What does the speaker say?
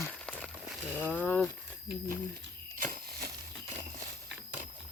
สอง